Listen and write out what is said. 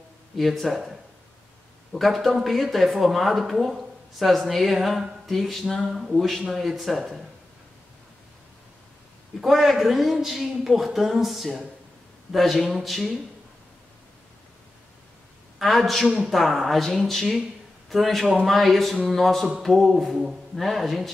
e etc. O Capitão Pitta é formado por Sasneha, Tikshna, Ushna, etc. E qual é a grande importância da gente adjuntar, a gente transformar isso no nosso povo, né? A gente